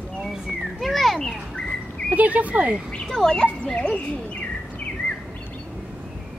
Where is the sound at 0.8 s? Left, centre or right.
Centre.